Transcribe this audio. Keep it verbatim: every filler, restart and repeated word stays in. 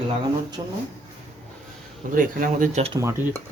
লাগানোর জন্য। বন্ধুরা, এখানে আমাদের জাস্ট মাটির।